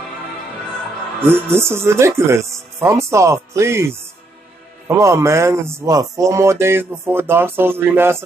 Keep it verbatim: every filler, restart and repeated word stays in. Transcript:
This, this is ridiculous. FromSoft, please. Come on, man. It's what, four more days before Dark Souls Remastered?